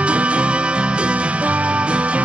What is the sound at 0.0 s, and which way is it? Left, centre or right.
Music, right.